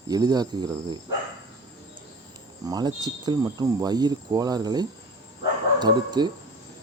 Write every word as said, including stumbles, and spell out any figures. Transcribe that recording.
எளிதாக்குகிறது. மலச்சிக்கல் மற்றும் வயிறு கோளாறுகளை தடுத்து.